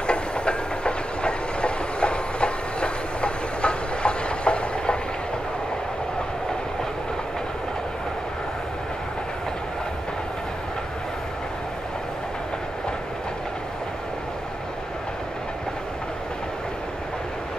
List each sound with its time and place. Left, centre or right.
0.0 s train: left